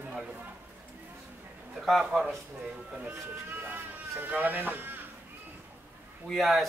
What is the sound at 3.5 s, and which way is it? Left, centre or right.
Speech, right.